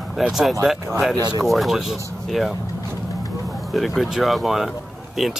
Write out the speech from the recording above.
That's it. That is gorgeous. Yeah. Did a good job on it. The